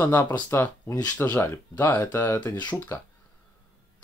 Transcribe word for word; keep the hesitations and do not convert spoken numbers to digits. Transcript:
Напросто уничтожали. Да, это, это не шутка.